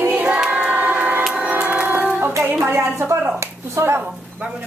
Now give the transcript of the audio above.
Ok, María del Socorro, tú solo. Vamos.